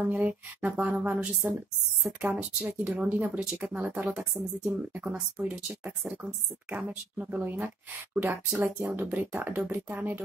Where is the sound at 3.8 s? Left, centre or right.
Right.